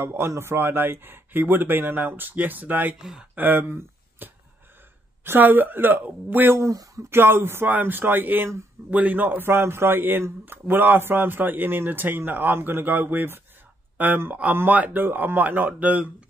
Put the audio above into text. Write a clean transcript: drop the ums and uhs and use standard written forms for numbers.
On the Friday. He would have been announced yesterday. So, look, will Joe throw him straight in? Will he not throw him straight in? Will I throw him straight in the team that I'm going to go with? I might do, I might not do.